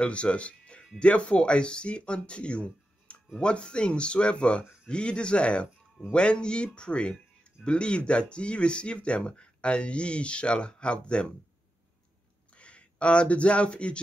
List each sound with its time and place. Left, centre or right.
0.0 s speech: left
12.5 s speech: left